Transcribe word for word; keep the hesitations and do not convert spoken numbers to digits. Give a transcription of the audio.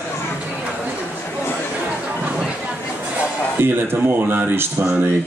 Illetve Molnár Istvánék.